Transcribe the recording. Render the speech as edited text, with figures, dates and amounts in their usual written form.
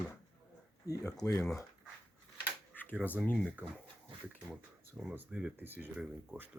І оклеєно шкірозамінником. Отаким от. Це у нас 9 тисяч гривень коштує.